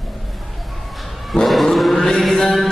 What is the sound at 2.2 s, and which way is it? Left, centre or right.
Mantra, centre.